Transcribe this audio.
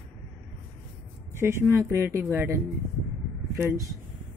Sushma creative garden में। Friends,